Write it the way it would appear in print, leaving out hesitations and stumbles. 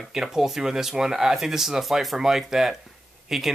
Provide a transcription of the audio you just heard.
Gonna pull through in this one. I think this is a fight for Mike that he can.